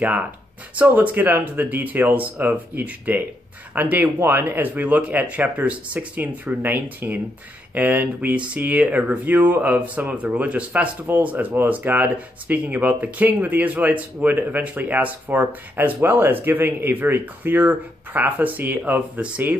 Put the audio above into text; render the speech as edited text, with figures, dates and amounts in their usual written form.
God. So let's get on to the details of each day. On day one, as we look at chapters 16 through 19, and we see a review of some of the religious festivals, as well as God speaking about the king that the Israelites would eventually ask for, as well as giving a very clear prophecy of the Savior.